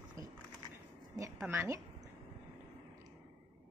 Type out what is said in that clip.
เนี่ยประมาณนี้